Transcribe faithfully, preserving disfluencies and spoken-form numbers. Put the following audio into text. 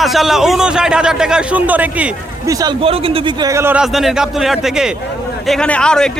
মাশাআল্লাহ, উনষাট হাজার টাকার সুন্দর একটি বিশাল গরু কিন্তু বিক্রি হয়ে গেল রাজধানীর গাবতলী হাট থেকে। এখানে আরো একটি।